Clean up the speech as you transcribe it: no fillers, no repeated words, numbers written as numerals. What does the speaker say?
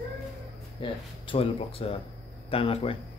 Yeah, toilet blocks are down that way.